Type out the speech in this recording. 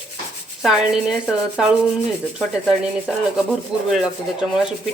चाळणीने असं चाळून घ्यायचं. छोट्या चाळणीने चाळलं का भरपूर वेळ लागतो, त्याच्यामुळे अशी पीठ.